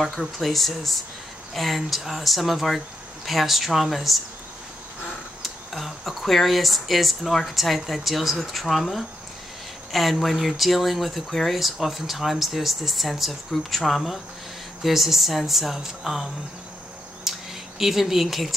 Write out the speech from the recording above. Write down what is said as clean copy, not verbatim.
Darker places and some of our past traumas. Aquarius is an archetype that deals with trauma. And when you're dealing with Aquarius, oftentimes there's this sense of group trauma. There's a sense of even being kicked